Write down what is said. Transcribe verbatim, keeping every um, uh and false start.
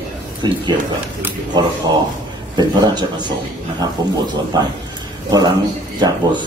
ซึ่งเกี่ยวกับพรกเป็นพระราชประสงค์นะครับผมโหวตสวนไป พอหลังจากโหวต